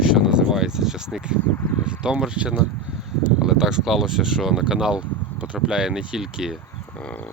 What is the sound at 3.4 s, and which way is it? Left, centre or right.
Speech, centre.